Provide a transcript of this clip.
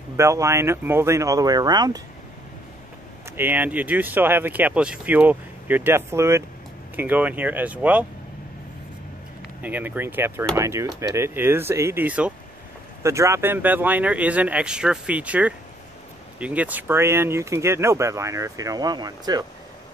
Beltline molding all the way around. And you do still have the capless fuel. Your DEF fluid can go in here as well. Again, the green cap to remind you that it is a diesel. The drop-in bed liner is an extra feature. You can get spray in, you can get no bed liner if you don't want one too.